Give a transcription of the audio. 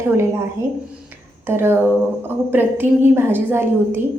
ठेवलेला आहे. तर अप्रतिम ही भाजी झाली होती.